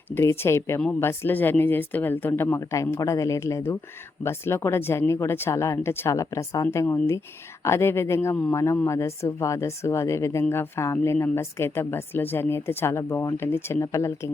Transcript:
Reach అయిపోయాము. బస్సులో journey చేస్తూ వెళ్తుంటే మాకు టైం కూడా తెలియట్లేదు. బస్సులో కూడా జర్నీ కూడా చాలా అంటే చాలా ప్రశాంతంగా ఉంది. అదేవిధంగా మనం మదర్స్, ఫాదర్స్, అదేవిధంగా ఫ్యామిలీ మెంబర్స్కి అయితే బస్సులో జర్నీ అయితే చాలా బాగుంటుంది. చిన్నపిల్లలకి.